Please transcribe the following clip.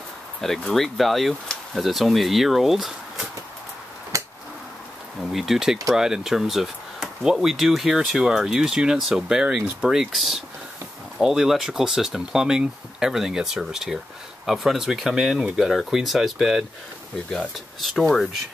at a great value, as it's only a year old. And we do take pride in terms of what we do here to our used units, so bearings, brakes, all the electrical system, plumbing, everything gets serviced here. Up front as we come in, we've got our queen size bed, we've got storage.